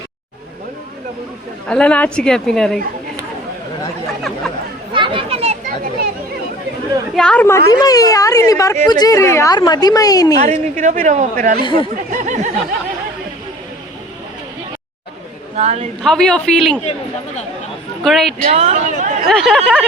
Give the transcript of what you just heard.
ಅಲ್ಲ, ನಾಚಿಕೆ ಅಪ್ಪಿನಾರೆ. ಯಾರು ಮದಿಮೈ? ಯಾರು ಇಲ್ಲಿ ಬರ್ಪುಜೇರಿ? ಯಾರು ಮದಿಮೈ? ಪಿರೋ ಪಿರೋ. How you feeling? Great.